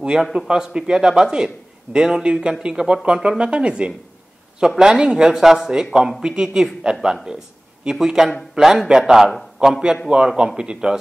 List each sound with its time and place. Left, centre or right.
0.0 s a man's voice: centre